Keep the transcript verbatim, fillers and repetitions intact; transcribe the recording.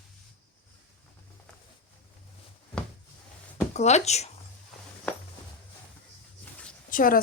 Клатч. Через.